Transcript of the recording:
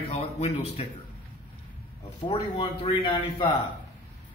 Call it window sticker of 41,395.